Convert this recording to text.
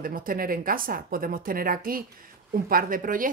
Podemos tener en casa, podemos tener aquí un par de proyectos.